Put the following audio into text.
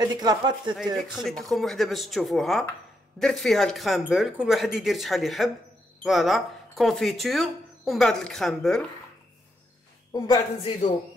هذيك la pâte. خليت لكم وحده باش تشوفوها، درت فيها ال crumble، كل واحد يدير شحال يحب. Voilà، confiture ومن بعد ال crumble، ومن بعد نزيدو.